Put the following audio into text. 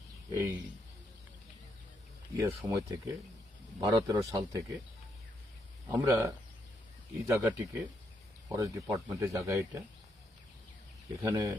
এই ইয়ের সময় থেকে 12-13 সাল থেকে আমরা এই জায়গাটিকে, ফরেস্ট ডিপার্টমেন্টের জায়গা এটা, এখানে।